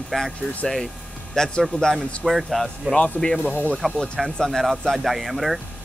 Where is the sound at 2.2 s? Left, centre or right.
Centre.